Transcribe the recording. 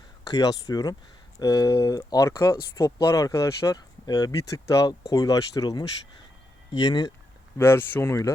Kıyaslıyorum. Arka stoplar arkadaşlar bir tık daha koyulaştırılmış yeni versiyonuyla.